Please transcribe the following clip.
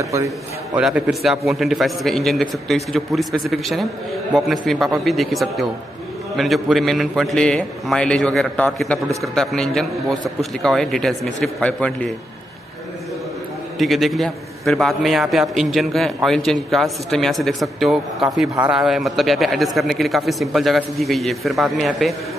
पर। और यहाँ पे फिर से आप 125 का इंजन देख सकते हो। इसकी जो पूरी स्पेसिफिकेशन है वो अपने स्क्रीन पर आप भी देख ही सकते हो। मैंने जो पूरे main main point लिए हैं, माइलेज वगैरह, टॉर्क कितना प्रोड्यूस करता है अपने इंजन, वो सब कुछ लिखा हुआ है डिटेल्स में, सिर्फ 5 पॉइंट लिए। ठीक है, देख लिया। फिर बाद में यहाँ पे आप इंजन का ऑयल चेंज का सिस्टम यहाँ से देख सकते हो, काफ़ी बाहर आया है, मतलब यहाँ पे एडजस्ट करने के लिए काफ़ी सिंपल जगह से दी गई है। फिर बाद में यहाँ पे।